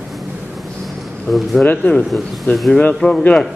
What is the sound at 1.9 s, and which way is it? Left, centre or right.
A man's voice, left.